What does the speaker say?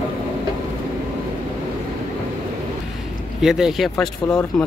ये देखिए first floor.